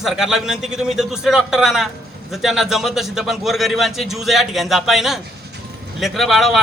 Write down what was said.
सरकारला विनंती की तुम्ही इथं दुसरे डॉक्टर आणा, जर त्यांना जमत नसेल तर. पण गोरगरिबांचे जीव जर या ठिकाणी जात आहे ना, लेकरं बाळं.